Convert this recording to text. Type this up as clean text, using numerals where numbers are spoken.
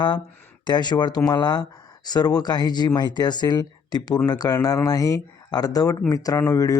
त्याशिवाय तुम्हाला सर्व काही जी माहिती असेल ती पूर्ण कळणार नाही. अर्धवट मित्रांनो व्हिडिओ.